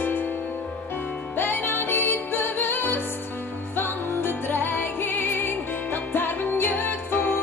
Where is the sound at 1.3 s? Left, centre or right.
Left.